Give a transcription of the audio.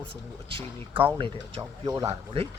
ဆိုမှုအခြေအနေကောင်းနေတဲ့အကြောင်းပြောလာတယ်ပေါ့လေ။